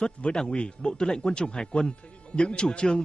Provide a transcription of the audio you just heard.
Với Đảng ủy Bộ Tư lệnh Quân chủng Hải quân những chủ trương.